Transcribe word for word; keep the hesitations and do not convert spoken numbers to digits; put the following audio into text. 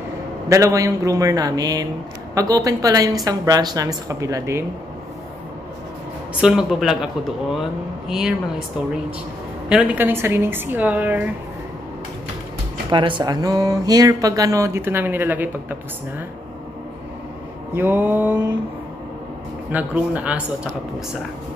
Dalawa yung groomer namin. Mag-open pala yung isang branch namin sa kabila din. Soon magbablog ako doon. Here, mga storage. Meron din kaming sariling C R. Para sa ano. Here, pag ano, dito namin nilalagay pag tapos na. Yung nag-groom na aso at saka pusa.